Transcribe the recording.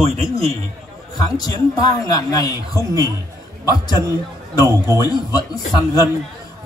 Rồi đấy nhỉ, kháng chiến 3.000 ngày không nghỉ, bắp chân đầu gối vẫn săn gân.